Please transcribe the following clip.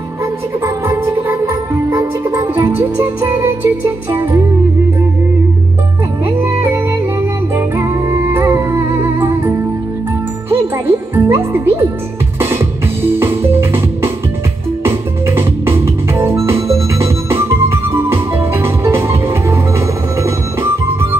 Bum chicka bum bum chicka bum bum bum chicka bum. Raju chacha Raju chacha. La la la la la la la. Hey buddy, where's the beat?